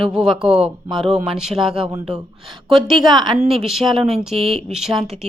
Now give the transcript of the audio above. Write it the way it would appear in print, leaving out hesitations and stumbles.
నువ్వు ఒక మరో మనిషిలాగా ఉండు. కొద్దిగా అన్ని విషయాల నుంచి విశ్రాంతి.